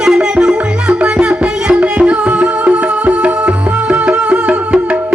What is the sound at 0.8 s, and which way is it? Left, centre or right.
Music, right.